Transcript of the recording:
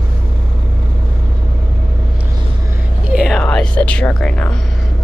Yeah, it's the truck right now.